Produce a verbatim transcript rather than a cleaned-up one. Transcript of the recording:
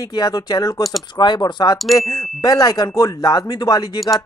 किया तो चैनल को सब्सक्राइब और साथ में बेल आइकन को लाजमी दबा लीजिएगा।